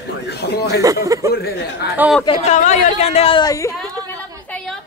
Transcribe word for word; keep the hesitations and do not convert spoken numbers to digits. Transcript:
¿Cómo se le ocurre dejar? Como que es caballo el que han dejado ahí. ¿Por qué la puse yo?